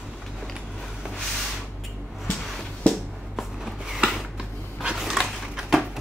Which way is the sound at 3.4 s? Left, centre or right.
Centre.